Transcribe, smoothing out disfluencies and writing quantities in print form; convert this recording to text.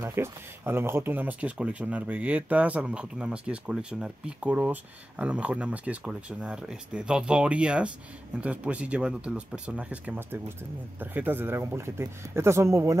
A lo mejor tú nada más quieres coleccionar Vegetas, a lo mejor tú nada más quieres coleccionar Pícoros, a lo mejor nada más quieres coleccionar Dodorias. Entonces puedes ir llevándote los personajes que más te gusten. Miren, tarjetas de Dragon Ball GT. Estas son muy buenas.